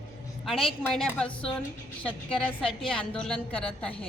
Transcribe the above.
अनेक महिन्यापासून शेतकऱ्यासाठी आंदोलन करत आहे.